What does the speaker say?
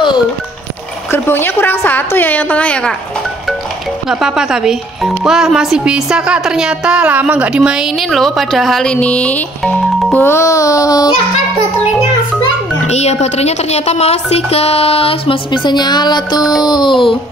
Gerbongnya kurang satu ya yang tengah ya, Kak. Nggak apa-apa tapi. Wah, masih bisa, Kak, ternyata. Lama nggak dimainin loh padahal ini. Wow. Ya kan baterainya masih banyak. Iya, baterainya ternyata masih, guys. Masih bisa nyala tuh.